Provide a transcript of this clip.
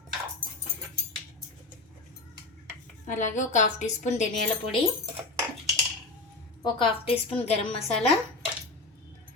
అలాగే ఒక half tea spoon ధనియాల పొడి, ఒక half tea spoon garam masala.